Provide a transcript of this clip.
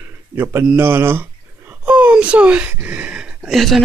Your banana. Oh, I'm sorry. I don't